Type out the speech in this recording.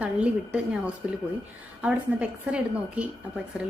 തള്ളി വിട്ട് ഞാൻ ഹോസ്പിറ്റലിൽ പോയി. അവിടെ ചെന്നപ്പോൾ എക്സ്റേ എടുത്ത് നോക്കി. അപ്പോൾ എക്സ്റേയിൽ